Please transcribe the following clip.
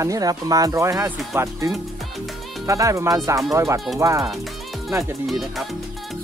ณนี้นะครับประมาณ 150 วัตต์ถึง ถ้าได้ประมาณ 300 วัตต์ผมว่า น่าจะดีนะครับ